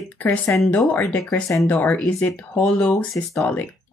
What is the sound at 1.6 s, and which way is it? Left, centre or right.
Speech, left.